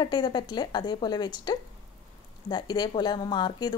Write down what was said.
Cut ചെയ്ത petal അതേപോലെ വെച്ചിട്ട് ഇതേപോലെ നമ്മൾ മാർക്ക് ചെയ്ത്.